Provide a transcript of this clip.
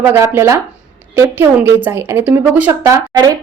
बघा आपल्याला टेप ठेवून घ्यायचा आहे. आणि तुम्ही बघू शकता.